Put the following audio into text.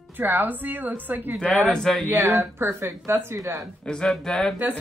Drowsy looks like your dad. Dad, is that you? Yeah, perfect. That's your dad. Is that dad? That's